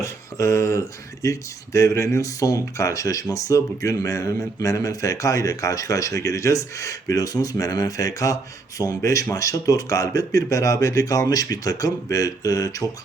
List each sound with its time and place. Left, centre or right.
0.0 s speech: left